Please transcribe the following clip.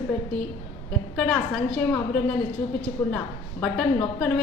పెట్టి ఎక్కడా సంక్షేమ అభివృద్ధిని చూపించకుండా బటన్ నొక్కడమే.